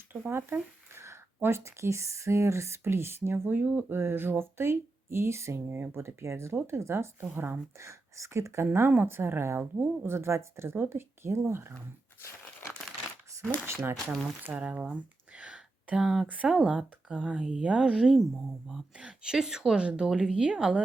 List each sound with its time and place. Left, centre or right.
0.3 s speech: right
7.8 s speech: right
10.2 s speech: right
13.3 s speech: right
14.5 s speech: centre
15.4 s a sound: centre
16.2 s speech: centre